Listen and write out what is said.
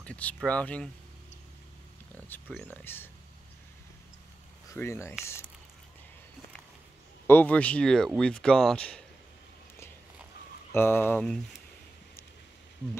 It's sprouting. That's pretty nice. Pretty nice. Over here we've got